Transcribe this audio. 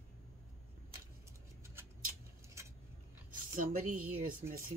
Somebody here is messing